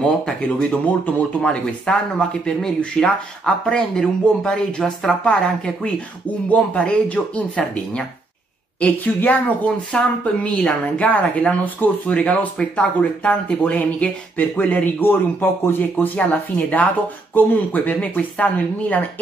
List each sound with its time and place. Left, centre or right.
0.6 s speech: left
6.5 s speech: left